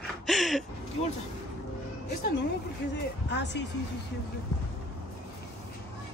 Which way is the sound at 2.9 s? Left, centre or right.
Left.